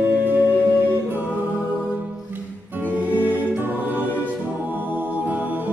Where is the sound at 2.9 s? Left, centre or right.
Right.